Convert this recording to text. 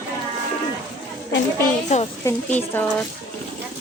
10 pesos, 10 pesos.